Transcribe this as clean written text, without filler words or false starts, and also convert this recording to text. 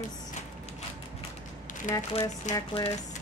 Necklace, necklace.